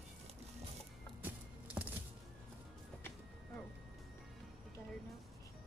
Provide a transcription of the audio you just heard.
Oh. Is that her now?